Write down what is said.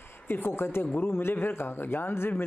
इसको कहते हैं गुरु मिले फिर कहाँ, ज्ञान से मिले।